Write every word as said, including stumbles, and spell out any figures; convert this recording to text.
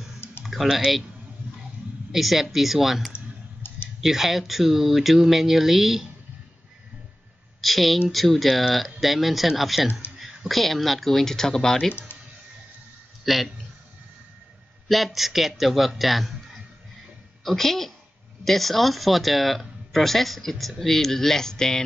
Color eight, except this one. You have to do manually change to the dimension option. Okay, I'm not going to talk about it. Let, let's get the work done. Okay, that's all for the process. It's really less than.